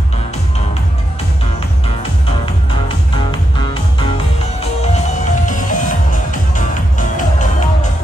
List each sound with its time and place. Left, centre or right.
4.9 s music: left